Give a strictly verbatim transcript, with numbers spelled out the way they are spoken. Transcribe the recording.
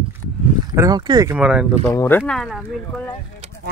ଆରେ ହଁ, କେକ୍ ମରାଇନି ତ ତମରେ। ନା ନା, ବିଲକୁଲ ନାହିଁ।